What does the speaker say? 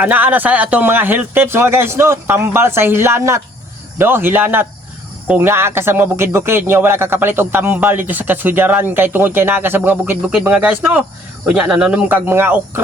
Anaa na sa atong mga health tips, mga guys, no, tambal sa hilanat. Do, hilanat. Kung naa ka sa mga bukid-bukid nga wala ka kapalit og tambal dito sa kasujaran kay tungod kay naa ka sa mga bukid-bukid, mga guys, no. Unya nananom kag mga okra.